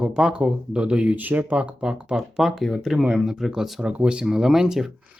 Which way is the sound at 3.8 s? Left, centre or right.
Right.